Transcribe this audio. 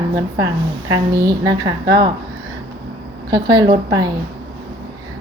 เหมือนฝั่งทางนี้นะคะ ก็ ค่อยๆลดไป